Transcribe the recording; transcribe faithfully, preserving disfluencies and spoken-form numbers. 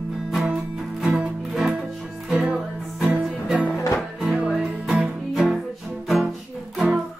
Я хочу сделать тебя королевой, я хочу то, чего.